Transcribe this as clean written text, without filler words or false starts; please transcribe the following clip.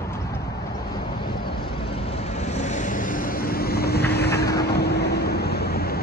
(no speech)